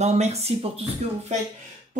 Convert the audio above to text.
Merci pour tout ce que vous faites.